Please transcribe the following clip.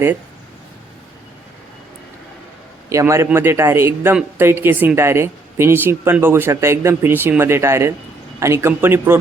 आहेत. MRFमध्ये टायर आहे, एकदम tight casing tyre आहे. फिनिशिंग पण बघू शकता, एकदम फिनिशिंगमध्ये टायर आहेत आणि कंपनी.